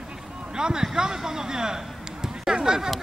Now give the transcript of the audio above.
Gramy, gramy panowie!